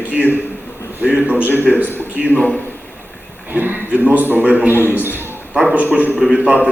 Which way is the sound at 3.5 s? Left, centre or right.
Right.